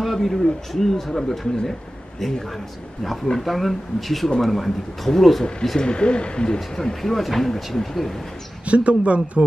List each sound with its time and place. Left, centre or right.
0.0 s speech: centre
5.8 s speech: left
7.0 s speech: centre
8.6 s speech: right